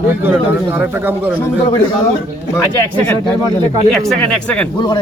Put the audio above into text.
আরেকটা কাম করেন। আচ্ছা, এক সেকেন্ড, এক সেকেন্ড, এক সেকেন্ড।